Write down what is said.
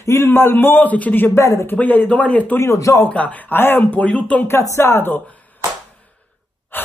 Il Malmö, se ci dice bene, perché poi domani il Torino gioca a Empoli, tutto incazzato.